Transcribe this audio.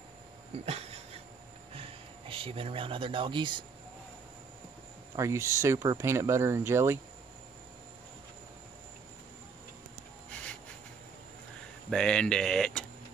Has she been around other doggies? Are you super peanut butter and jelly? Bandit.